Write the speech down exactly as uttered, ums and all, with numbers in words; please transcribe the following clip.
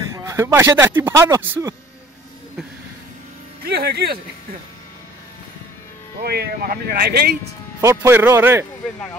Μάχεται έρθει πάνω σου. Κλείωσε, κλείωσε. Όχι, μα κάνεις ένα age. Four point row, ρε.